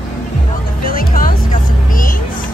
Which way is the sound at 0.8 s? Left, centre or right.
Left.